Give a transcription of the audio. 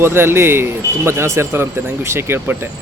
ಹೋದರೆ ಅಲ್ಲಿ ತುಂಬ ಜನ ಸೇರ್ತಾರಂತೆ, ನಂಗೆ ವಿಷಯ ಕೇಳ್ಪಟ್ಟೆ.